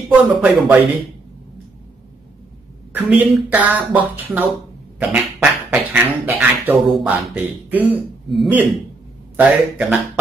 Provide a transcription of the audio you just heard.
2028នេះគ្មានការបោះឆ្នោតគណៈបកប្រឆាំងដែលអាចចូលរួមបានទេគឺមានតែគណៈ។